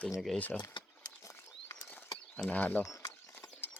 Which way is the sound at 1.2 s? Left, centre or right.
Left.